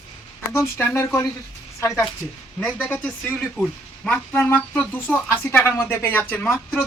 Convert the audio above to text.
একদম স্ট্যান্ডার্ড কোয়ালিটির শাড়ি থাকছে। নেক্সট দেখাচ্ছে শিউলি ফুল, মাত্র আর মাত্র 280 টাকার মধ্যে পেয়ে যাচ্ছেন, মাত্র।